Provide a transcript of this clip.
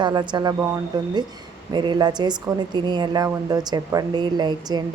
చాలా చాలా బాగుంటుంది. మీరు ఇలా చేసుకొని తిని ఎలా ఉందో చెప్పండి. లైక్ చేయండి.